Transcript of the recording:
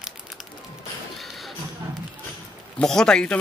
बहुत आइटम।